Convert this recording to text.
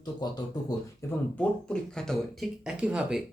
কতটুকু, এবং বোর্ড পরীক্ষাতেও ঠিক একইভাবে।